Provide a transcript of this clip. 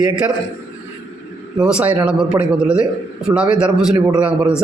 Acre விவசாய நிலம் விற்பனைக்கு வந்துள்ளது. ஃபுல்லாகவே தர்பூசணி போட்டிருக்காங்க பாருங்கள்.